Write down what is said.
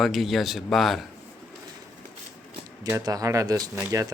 વાગી ગયા છે 12. ગયા તા 10:30ના ગયા.